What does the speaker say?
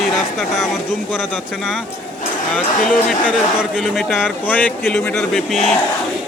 রাস্তাটা আমার জুম করা যাচ্ছে না, কিলোমিটারের পর কিলোমিটার, কয়েক কিলোমিটার ব্যাপী।